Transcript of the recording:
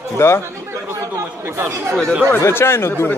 Да? Звичайно, думаю.